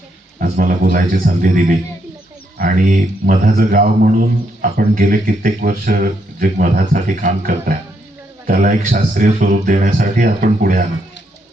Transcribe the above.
आज मला बोलायची संधी दिली आणि मधाचं गाव म्हणून आपण गेले कित्येक वर्ष जे मधासाठी काम करताय, त्याला एक शास्त्रीय स्वरूप देण्यासाठी आपण पुढे आलो.